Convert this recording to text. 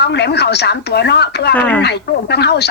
องแหลมเข้าสามตัวเนาะ เพื่อเพิ่นให้โชคทั้งเฮาส